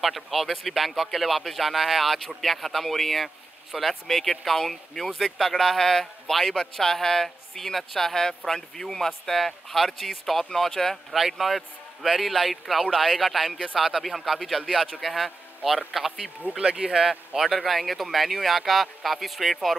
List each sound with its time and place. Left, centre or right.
0.0 s speech: centre
16.5 s speech: centre